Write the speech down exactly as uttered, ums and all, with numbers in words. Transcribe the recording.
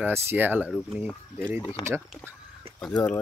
स्यालहरू पनि धेरै देखिन्छ। हजुरहरूलाई।